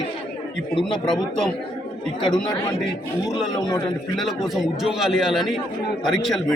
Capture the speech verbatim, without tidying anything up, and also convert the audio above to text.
ఇప్పుడున్న ప్రభుత్వం ఇక్కడ ఉన్నటువంటి ఊర్లలో ఉన్నటువంటి పిల్లల కోసం ఉద్యోగాలు ఇవ్వాలని పరీక్షలు.